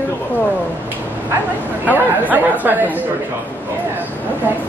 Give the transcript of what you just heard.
Beautiful. I like I like sparkling. Yeah. Okay.